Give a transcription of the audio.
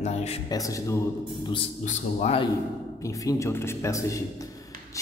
Nas peças do celular e, enfim, de outras peças de